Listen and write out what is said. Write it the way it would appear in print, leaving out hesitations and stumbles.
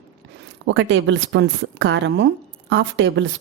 1 table spoons కారము, half table.